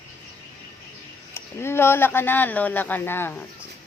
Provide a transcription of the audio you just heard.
Lola ka na, lola ka na.